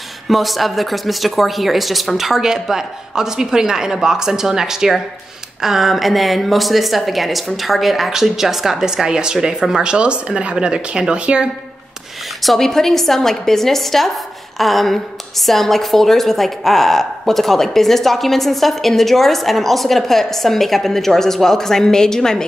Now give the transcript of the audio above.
Most of the Christmas decor here is just from Target, but I'll just be putting that in a box until next year. And then most of this stuff, again, is from Target. I actually just got this guy yesterday from Marshall's, and then I have another candle here. So I'll be putting some like business stuff, some like folders with like, what's it called, like business documents and stuff in the drawers. And I'm also gonna put some makeup in the drawers as well, because I may do my makeup.